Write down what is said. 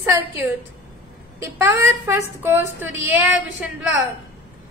Circuit. The power first goes to the AIVision block.